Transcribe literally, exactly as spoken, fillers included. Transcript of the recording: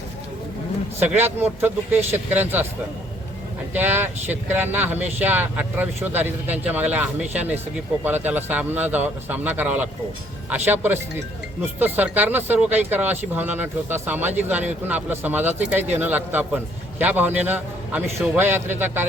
सगळ्यात मोठं दुःख हे शेतकऱ्यांचं असतं आणि त्या शेतकऱ्यांना हमेशा अठरा विश्व दारिद्र्य त्यांच्या मागला हमेशा नैसर्गिक कोपाला त्याला सामना जावा सामना करावा लागतो. अशा परिस्थितीत नुसतं सरकारनं सर्व काही करावं अशी भावना न ठेवता सामाजिक जाणीवेतून आपल्या समाजाचे काही देणं लागतं आपण, ह्या भावनेनं आम्ही शोभायात्रेचा कार्य.